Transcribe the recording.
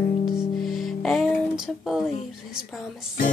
And to believe his promises.